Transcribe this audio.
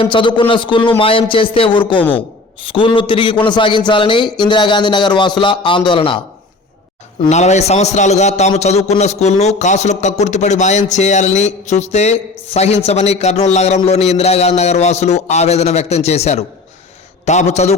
చదువుకున్న స్కూల్ను మాయం చేస్తే ఊరుకోము, స్కూల్ను తిరిగి కొనసాగించాలని ఇందిరాగాంధీ నగర్ వాసుల ఆందోళన. 40 సంవత్సరాలుగా తాము చదువుకున్న స్కూల్ను కాసులకు కక్కుర్తిపడి మాయం చేయాలని చూస్తే సహించమని కర్నూలు నగరంలోని ఇందిరాగాంధీ నగర్ వాసులు ఆవేదన వ్యక్తం చేశారు. తాము